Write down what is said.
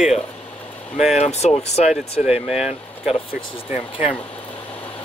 Yeah. Man, I'm so excited today, man. Gotta fix this damn camera.